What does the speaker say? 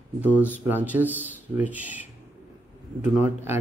Those branches which do not add.